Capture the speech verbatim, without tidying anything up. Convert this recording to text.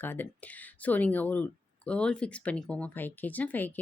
இருக்காது. ஸோ நீங்கள் ஒரு கோல் ஃபிக்ஸ் பண்ணிக்கோங்க. Five கேஜினா five.